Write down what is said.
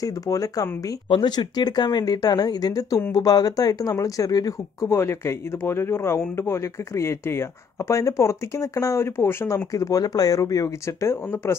ഇതുപോലെ കമ്പി ഒന്ന് ചുറ്റിയെടുക്കാൻ വേണ്ടിയിട്ടാണ്. ഇതിന്റെ തുമ്പ് ഭാഗത്തായിട്ട് നമ്മൾ ചെറിയൊരു ഹുക്ക് പോലെയൊക്കെ ഇതുപോലെ ഒരു റൗണ്ട് പോലെയൊക്കെ ക്രിയേറ്റ് ചെയ്യുക. അപ്പോൾ അതിന്റെ പുറത്തേക്ക് നിൽക്കുന്ന ആ ഒരു പോർഷൻ നമുക്ക് ഇതുപോലെ പ്ലെയർ ഉപയോഗിച്ചിട്ട് ഒന്ന് പ്രസ്